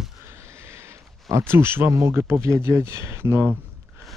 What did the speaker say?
A cóż wam mogę powiedzieć? No.